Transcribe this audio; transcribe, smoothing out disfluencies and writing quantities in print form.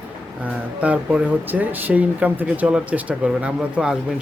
তারপরে হচ্ছে সেই ইনকাম থেকে চলার চেষ্টা করবেন। আমরা তো আসবো।